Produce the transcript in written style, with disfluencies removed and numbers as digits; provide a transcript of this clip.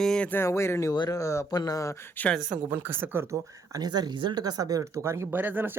वैरणीवर आपण शेळ्याचं संगोपन कसं करतो आणि ह्याचा रिझल्ट कसा भेटतो, कारण की बऱ्याच जण.